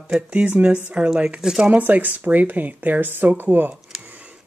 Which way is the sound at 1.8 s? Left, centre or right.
Right.